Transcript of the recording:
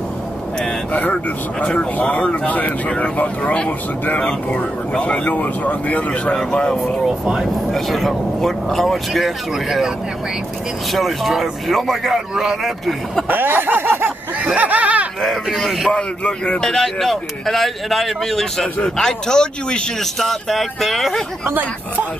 And I heard him saying something about they're almost at Davenport, which I know is on the other side of Iowa. 405. I said, how much gas do we have? Shelly's driving. She said, oh my God, we're on empty. They haven't even bothered looking at the gas gauge. And I immediately said, I told you we should have stopped back there. I'm like, fuck.